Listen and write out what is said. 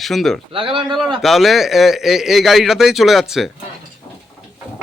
সুন্দর। তাহলে এই গাড়িটাতেই চলে যাচ্ছে।